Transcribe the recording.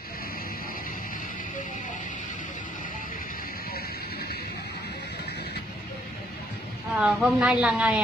Hôm nay là ngày.